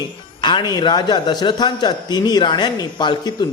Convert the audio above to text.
आणि राजा दशरथांच्या तिन्ही राण्यांनी पालखीतून.